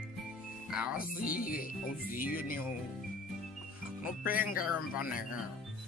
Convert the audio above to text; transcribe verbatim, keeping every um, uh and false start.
Hauzive, hauzive newo. Unopenga iwe mfana iwewe.